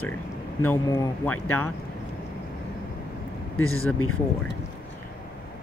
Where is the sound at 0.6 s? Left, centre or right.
Centre.